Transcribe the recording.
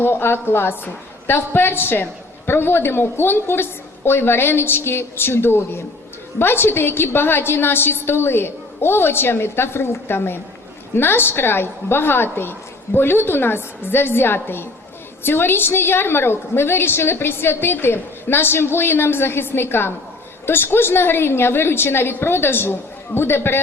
А класу. Та вперше проводимо конкурс «Ой, варенички чудові». Бачите, які багаті наші столи овочами та фруктами. Наш край багатий, бо люд у нас завзятий. Цьогорічний ярмарок ми вирішили присвятити нашим воїнам-захисникам. Тож кожна гривня, виручена від продажу, буде перерахована.